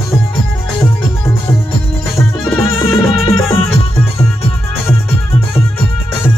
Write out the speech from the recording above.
(no speech)